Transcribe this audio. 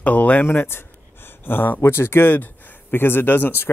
Laminate, which is good because it doesn't scratch.